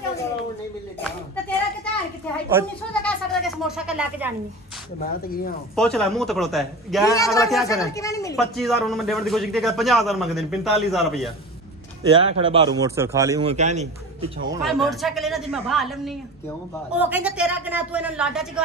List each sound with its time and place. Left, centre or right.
2.6 s a man's voice: centre
2.9 s goat: centre
5.0 s speech: left
5.8 s a woman's voice: centre
7.1 s speech: centre
8.5 s a woman's voice: centre
12.1 s a man's voice: centre
14.6 s a woman's voice: centre